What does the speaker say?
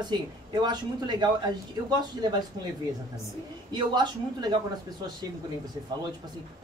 Assim, eu acho muito legal, eu gosto de levar isso com leveza também. Sim. E eu acho muito legal quando as pessoas chegam, como você falou, tipo assim,